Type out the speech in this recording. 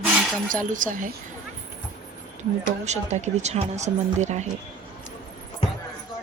बांधकाम चालूच आहे. तुम्ही बघू शकता किती छान असं मंदिर आहे.